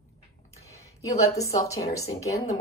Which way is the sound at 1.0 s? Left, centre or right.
Centre.